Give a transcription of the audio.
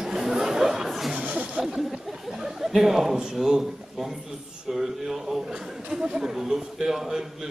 Ja, aber so. Sonst ist es schön hier auch. Von der Luft her eigentlich.